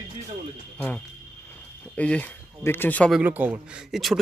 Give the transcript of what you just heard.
হ্যাঁ, এই যে দেখছেন সব এগুলো কবর। এই ছোট।